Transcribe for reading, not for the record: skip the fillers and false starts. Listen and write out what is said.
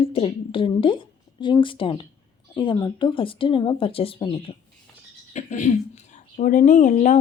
Thread 2, ring stand, இதை மட்டும் first நம்ம பர்ச்சேஸ் பண்ணிக்கலாம். உடனே எல்லாம்.